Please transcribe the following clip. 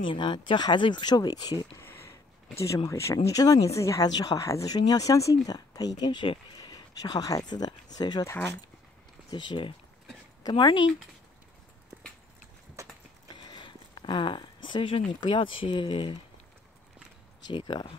你呢，叫孩子受委屈，就这么回事。你知道你自己孩子是好孩子，所以你要相信他，他一定是好孩子的。所以说他就是 Good morning 啊，所以说你不要去这个。